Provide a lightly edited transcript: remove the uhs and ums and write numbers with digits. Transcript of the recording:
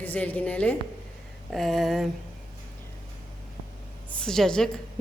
Güzel yineli. Sıcacık.